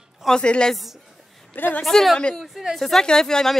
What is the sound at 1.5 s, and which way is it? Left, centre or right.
Speech, left.